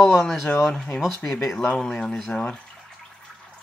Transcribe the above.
All on his own. He must be a bit lonely on his own.